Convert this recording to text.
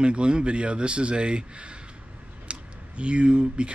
And gloom video. This is a you